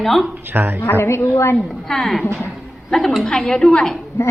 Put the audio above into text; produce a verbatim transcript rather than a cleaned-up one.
เนาะ ใช่ครับ ทานแล้วไม่อ้วน ค่ะ และสมุนไพรเยอะด้วย